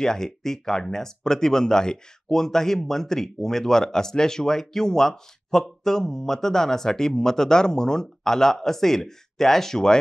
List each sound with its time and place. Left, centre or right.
0.0 s speech: centre